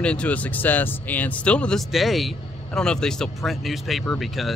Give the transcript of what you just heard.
Into a success, and still to this day, I don't know if they still print newspaper because